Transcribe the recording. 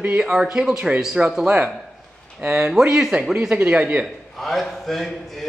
Be our cable trays throughout the lab. And what do you think? What do you think of the idea? I think